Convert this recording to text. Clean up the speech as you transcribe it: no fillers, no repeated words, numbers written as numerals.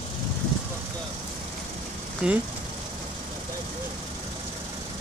Fucked up. Hmm? Not that good.